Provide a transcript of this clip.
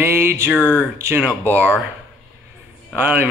Major chin-up bar. I don't even